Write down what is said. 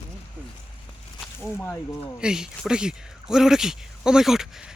Oh my God. এই ওটা কি? ওখানে ওটা কি? ও মাই গড।